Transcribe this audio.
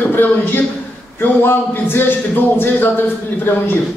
Prelungit pe un an, pe 10, pe 20, dar trebuie să le prelungit.